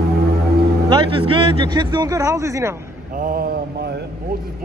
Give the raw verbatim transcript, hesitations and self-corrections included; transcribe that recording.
Life is good. Your kid's doing good. How old is he now? Uh, my oldest.